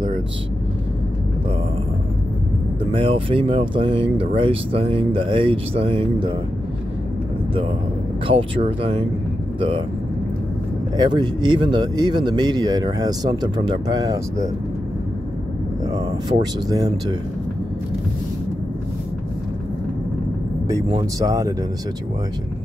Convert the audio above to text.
It's the male-female thing, the race thing, the age thing, the culture thing, even the mediator has something from their past that forces them to be one-sided in a situation.